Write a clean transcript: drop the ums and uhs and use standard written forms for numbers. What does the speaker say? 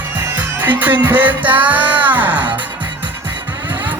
อีกหนึ่งเพลงจ้า